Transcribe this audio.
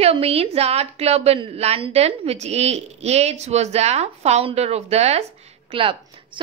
Means art club in London, which Yeats was the founder of this club.